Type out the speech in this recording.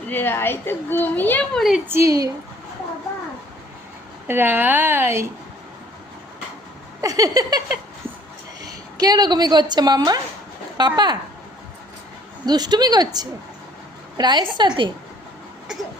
রায় তো ঘুমিয়ে পড়েছি। রায় কিরকমই করছে মাম্মা? পাপা দুষ্টুমি করছে রায়ের সাথে।